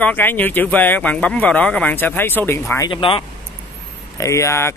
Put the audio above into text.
Có cái như chữ V, các bạn bấm vào đó các bạn sẽ thấy số điện thoại trong đó. Thì.